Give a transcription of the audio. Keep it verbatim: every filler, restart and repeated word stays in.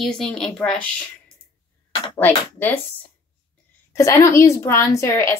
Using a brush like this, because I don't use bronzer as